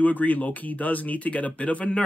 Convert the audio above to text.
Do agree Loki does need to get a bit of a nerf.